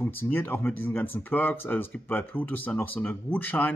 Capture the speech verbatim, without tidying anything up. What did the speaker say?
Funktioniert auch mit diesen ganzen Perks. Also es gibt bei Plutus dann noch so eine Gutscheine.